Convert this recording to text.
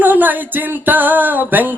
নাই চিন্তা, ব্যাংক।